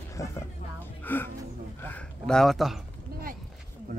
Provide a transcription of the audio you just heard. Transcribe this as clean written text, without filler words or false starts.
ក្តៅតោះ។